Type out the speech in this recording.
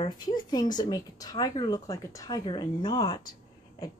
There are a few things that make a tiger look like a tiger and not a